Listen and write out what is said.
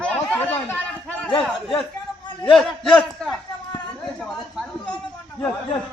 Yes, yes, yes, yes, yes, yes.